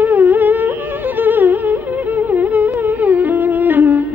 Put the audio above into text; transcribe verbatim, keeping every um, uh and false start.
(no speech)